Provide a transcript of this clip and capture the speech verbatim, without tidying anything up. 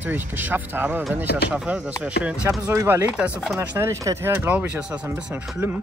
Natürlich geschafft habe, wenn ich das schaffe, das wäre schön. Ich habe so überlegt, also von der Schnelligkeit her, glaube ich, ist das ein bisschen schlimm.